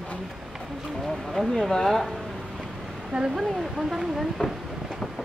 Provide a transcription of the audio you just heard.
Oh, makasih ya, Pak. Nah, gue nih motornya kan.